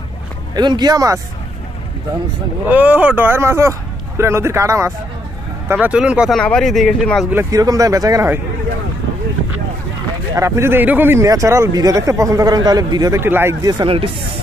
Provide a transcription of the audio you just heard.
এখন কিয়া মাছ? ও ডয়ের মাছ, ও পুরো নদীর কাটা মাছ। তারপরে চলুন কথা না বাড়িয়ে দিয়ে গেছি মাছগুলো কীরকম দামে বেচা কেনা হয়। আর আপনি যদি এইরকমই ন্যাচারাল ভিডিও দেখতে পছন্দ করেন তাহলে ভিডিওতে একটি লাইক দিয়ে চ্যানেলটি।